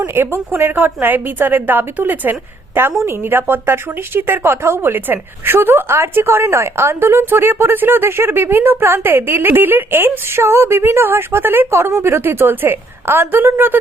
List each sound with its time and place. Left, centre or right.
0.0 s speech: right
3.0 s a woman's voice: right
3.3 s speech: right
11.7 s speech: right